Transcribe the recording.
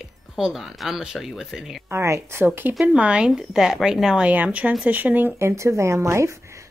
Hold on, I'm gonna show you what's in here. All right, so keep in mind that right now I am transitioning into van life.